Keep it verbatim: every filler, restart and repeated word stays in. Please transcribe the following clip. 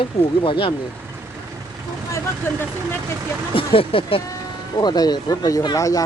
ยังปลูกอยู่บ่ยามนี่ ปลูกไปว่าขึ้นก็ซื้อเม็ดไปเสียบน้ำมัน โอ้ได้ผลประโยชน์หลายอย่าง